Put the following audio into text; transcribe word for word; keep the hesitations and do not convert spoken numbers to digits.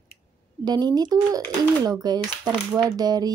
Dan ini tuh ini loh guys, terbuat dari